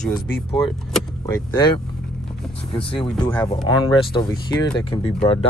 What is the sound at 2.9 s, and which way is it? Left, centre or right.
Speech, centre.